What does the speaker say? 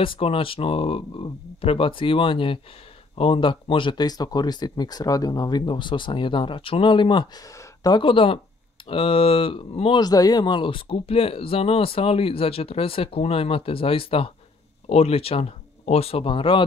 Beskonačno prebacivanje, onda možete isto koristiti Mix Radio na Windows 8.1 računalima. Tako da možda je malo skuplje za nas, ali za 40 kuna imate zaista odličan osoban.